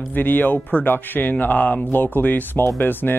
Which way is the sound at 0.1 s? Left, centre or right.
Left.